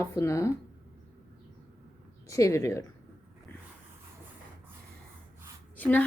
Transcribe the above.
Etrafını çeviriyorum. Şimdi.